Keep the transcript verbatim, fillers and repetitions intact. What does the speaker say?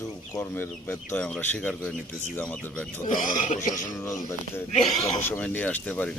কর্মের ব্যর্থ আমরা স্বীকার করে নিতেছি যে আমাদের ব্যর্থতা, আমরা প্রশাসনের নজরদারিতে যথাসময় নিয়ে আসতে পারি না।